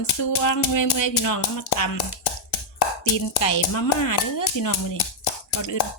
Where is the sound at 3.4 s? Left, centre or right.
Left.